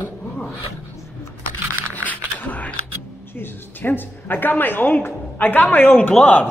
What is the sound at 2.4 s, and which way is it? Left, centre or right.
A woman's voice, left.